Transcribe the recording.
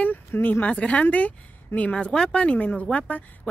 Ni más grande, ni más guapa, ni menos guapa.